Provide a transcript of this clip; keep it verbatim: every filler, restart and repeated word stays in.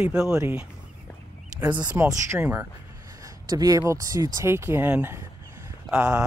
The ability as a small streamer to be able to take in uh,